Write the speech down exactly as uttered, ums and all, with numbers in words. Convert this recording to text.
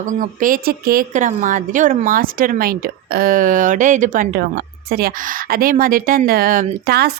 அவங்க பேச்சை கேட்குற மாதிரி ஒரு மாஸ்டர் மைண்டு ஓட இது பண்ணுறவங்க, சரியா? அதே மாதிரி தான் இந்த டாஸ்க்.